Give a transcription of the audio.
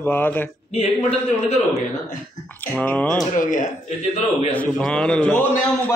बात है। नहीं, एक मटन तो इधर हो गया ना। हाँ। इधर हो गया। इधर हो गया। सुभान अल्लाह। जो नया।